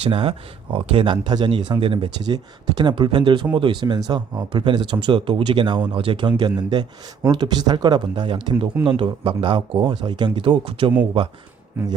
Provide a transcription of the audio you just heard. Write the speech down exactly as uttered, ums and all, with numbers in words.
역시나 어, 개 난타전이 예상되는 매치지. 특히나 불펜들 소모도 있으면서 어, 불펜에서 점수도 또 오지게 나온 어제 경기였는데 오늘 또 비슷할 거라 본다. 양팀도 홈런도 막 나왔고 그래서 이 경기도 구 점 오 오버 음,.